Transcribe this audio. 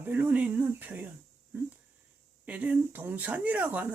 바벨론에 있는 표현, 에덴 동산이라고 하는.